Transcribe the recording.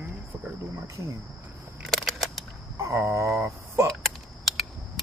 Fuck I do with my king. Aw, fuck.